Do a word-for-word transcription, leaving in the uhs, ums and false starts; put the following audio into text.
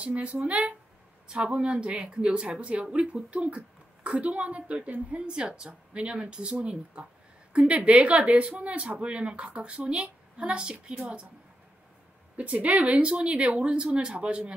자신의 손을 잡으면 돼. 근데 여기 잘 보세요. 우리 보통 그, 그동안 했던 때는 hands였죠. 왜냐면 두 손이니까. 근데 내가 내 손을 잡으려면 각각 손이 하나씩 필요하잖아요. 그치? 내 왼손이 내 오른손을 잡아주면.